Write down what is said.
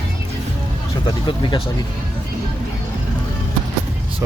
So talikod mi, guys, ani. So.